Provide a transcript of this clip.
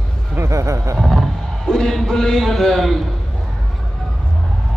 We didn't believe in them.